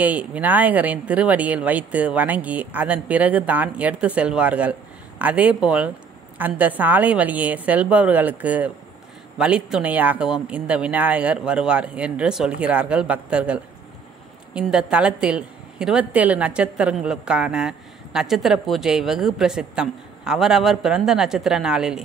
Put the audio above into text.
விநாயகரின் திருவடியில் வைத்து வணங்கி அதன் பிறகு தான் எடுத்து செல்வார்கள். அதேபோல் அந்த சாலை வழியே செல்பவர்களுக்கு வழித்துணையாகவும் இந்த விநாயகர் வருவார் என்று சொல்கிறார்கள் பக்தர்கள். இந்த தலத்தில் 27 நட்சத்திரங்களுக்கான நட்சத்திர பூஜை வெகு பிரசித்தம். அவரவர் பிறந்த நட்சத்திர நாளில்.